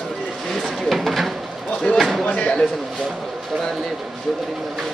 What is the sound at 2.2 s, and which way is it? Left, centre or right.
Speech, left.